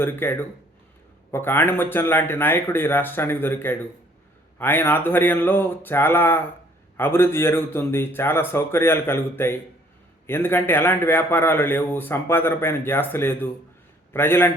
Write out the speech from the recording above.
దొరికాడు. ఒక ఆణిముత్యం లాంటి నాయకుడు ఈ రాష్ట్రానికి దొరికాడు. ఆయన ఆధ్వర్యంలో చాలా అభివృద్ధి జరుగుతుంది, చాలా సౌకర్యాలు కలుగుతాయి. ఎందుకంటే ఎలాంటి వ్యాపారాలు లేవు, సంపాదన పైన ధ్యాస లేదు, ప్రజలంటే.